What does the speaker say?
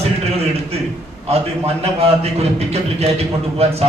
സിലിണ്ടറുകൾ എടുത്ത് അത് മന്ന ഭാഗത്തേക്ക് ഒരു പിക്കപ്പിൽ കയറ്റി കൊണ്ടുപോകാൻ.